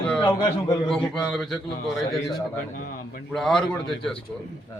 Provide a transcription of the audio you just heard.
అవకాశం కలుగుతుంది. 30-40 చెక్కులు ఇంకో రైతు తీసుకున్నాను. ఇప్పుడు 6 కూడా తెచ్చేసుకో.